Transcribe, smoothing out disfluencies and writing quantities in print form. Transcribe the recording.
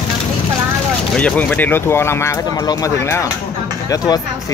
น้ำพริกปลาร้าอร่อย เฮ้ยอย่าเพิ่งไปดิรถทัวร์กำลังมาเขาจะมาลงมาถึงแล้ว เดี๋ยวทัวร์